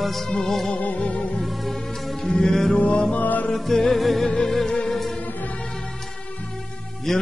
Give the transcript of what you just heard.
Quiero amarte. Y el